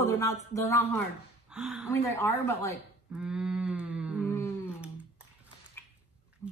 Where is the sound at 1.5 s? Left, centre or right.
Centre.